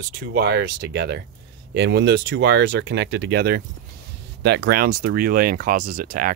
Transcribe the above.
Two wires together. And when those two wires are connected together, that grounds the relay and causes it to act.